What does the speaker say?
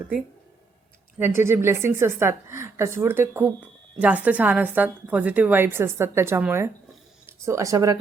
त्यांचे जे ब्लेसिंग्स असतात, टचवूड, ते खूप जास्त छान असतात, पॉझिटिव्ह वाईब्स असतात त्याच्यामुळे. सो अशा प्रकारे.